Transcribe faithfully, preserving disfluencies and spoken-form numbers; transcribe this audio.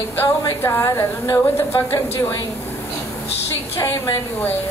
Like, oh my God, I don't know what the fuck I'm doing. She came anyway.